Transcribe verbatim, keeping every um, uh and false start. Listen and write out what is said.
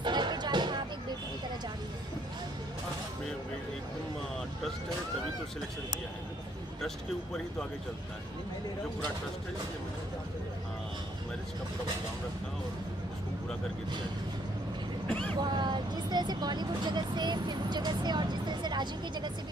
घर पे जा रही हैं, आप एक बेटी की तरह जा रही हैं। हाँ, मैं, मैं एकदम ट्रस्ट है तभी तो सिलेक्शन किया है। ट्रस्ट के ऊपर ही तो आगे चलता है। जो पूरा ट्रस्ट है, इसलिए मैंने मैरिज का पूरा प्रोग्राम रखा और उसको पूरा करके दिया है। जिस तरह से बॉलीवुड जगत से, फिल्म जगत से और जिस तरह से राजनीति जगत से भी।